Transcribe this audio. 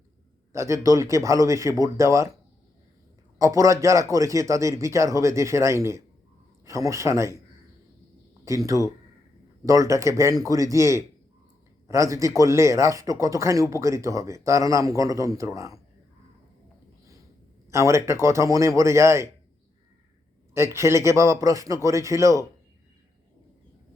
তাদের দলকে ভালোবেসে ভোট দেওয়ার। অপরাধ যারা করেছে তাদের বিচার হবে দেশের আইনে, সমস্যা নাই। কিন্তু দলটাকে ব্যান করে দিয়ে রাজনীতি করলে রাষ্ট্র কতখানি উপকারিত হবে, তার নাম গণতন্ত্র না। আমার একটা কথা মনে পড়ে যায়, এক ছেলেকে বাবা প্রশ্ন করেছিল।